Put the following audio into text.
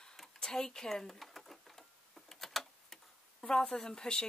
Taken, rather than pushing